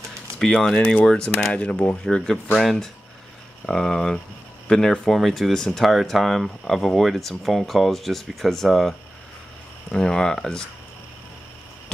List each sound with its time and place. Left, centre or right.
0.4 s speech: centre